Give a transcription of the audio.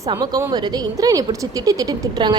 சம கோவம் வருது. இந்திராணியை பிடிச்சி திட்டி திட்டி திட்டுறாங்க.